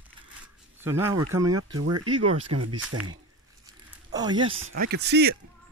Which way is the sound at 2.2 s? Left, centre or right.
Right.